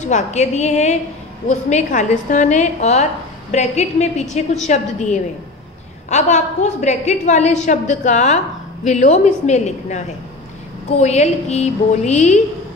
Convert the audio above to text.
वाक्य दिए हैं, उसमें खाली स्थान है और ब्रैकेट में पीछे कुछ शब्द दिए हुए हैं। अब आपको उस ब्रैकेट वाले शब्द का विलोम इसमें लिखना है। कोयल की बोली।